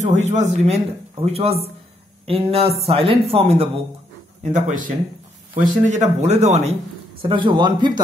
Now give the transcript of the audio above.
Which was in silent form in the book, in the question, কোয়েশ্চেনে যেটা বলে দেওয়া নেই সেটা হচ্ছে 1/5।